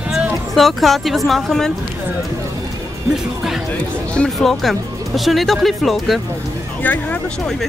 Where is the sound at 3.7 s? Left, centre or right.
Centre.